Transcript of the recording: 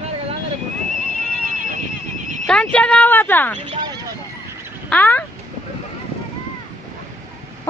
कांच्या गावाचा? आ?